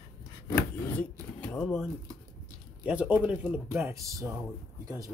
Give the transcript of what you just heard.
Easy. Come on. You have to open it from the back so you guys.